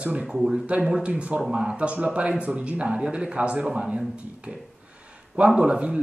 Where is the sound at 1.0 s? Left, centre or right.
Right.